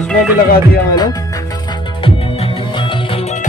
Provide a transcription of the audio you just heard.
इसमें भी लगा दिया मैंने।